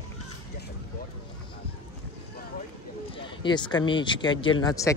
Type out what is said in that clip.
Есть скамеечки отдельно от всяких.